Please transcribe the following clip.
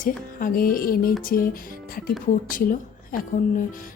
আগে NH 34 ছিল, এখন।